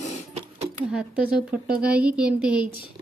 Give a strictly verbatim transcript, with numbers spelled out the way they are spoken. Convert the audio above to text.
ହାତ ସବୁ ଫୋଟକା ହେଇକି କେମିତି ହେଇଛି।